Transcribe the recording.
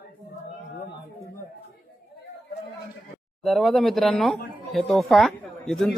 दरवाजा मित्रांनो, हे तोफा इथून.